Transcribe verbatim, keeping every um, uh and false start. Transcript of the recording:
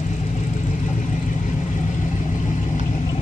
(no speech)